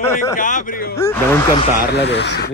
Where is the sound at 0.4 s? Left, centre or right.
Left.